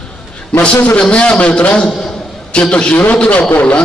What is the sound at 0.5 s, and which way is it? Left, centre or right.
A man's voice, left.